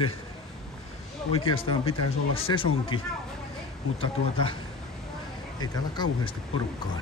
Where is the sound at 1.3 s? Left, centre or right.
Left.